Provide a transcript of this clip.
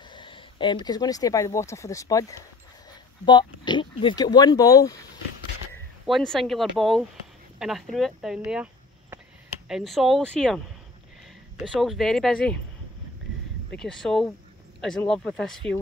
Because we're going to stay by the water for the spud. But we've got one ball, one singular ball, and I threw it down there. And Saul's here, but Saul's very busy because Saul is in love with this field.